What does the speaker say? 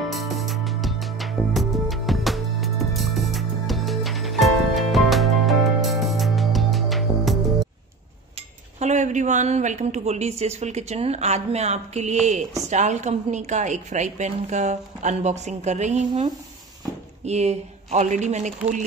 Hello everyone, welcome to Goldie's Tasteful Kitchen. आज मैं आपके लिए स्टाल कंपनी का एक फ्राई पैन का अनबॉक्सिंग कर रही हूँ। ये ऑलरेडी मैंने खोल